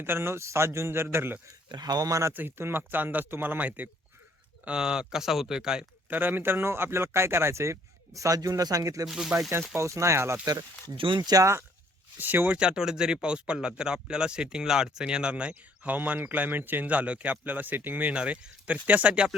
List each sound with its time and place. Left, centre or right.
0.0 s speech: right
1.0 s speech: right
1.8 s speech: right
2.3 s speech: right
4.6 s speech: centre
6.1 s speech: right
9.0 s speech: centre
9.7 s speech: right
11.2 s speech: right
12.1 s speech: right
12.5 s speech: centre
16.0 s speech: right
18.1 s speech: centre